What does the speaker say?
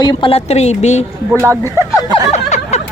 Yung pala 3B, bulag.